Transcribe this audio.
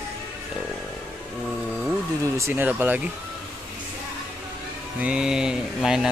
Di sini ada apa lagi? Ini mainan.